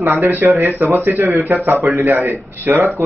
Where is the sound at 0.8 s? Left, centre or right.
Right.